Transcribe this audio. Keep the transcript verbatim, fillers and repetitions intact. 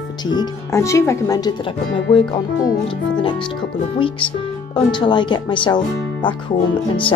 Fatigue, and she recommended that I put my work on hold for the next couple of weeks until I get myself back home and settled.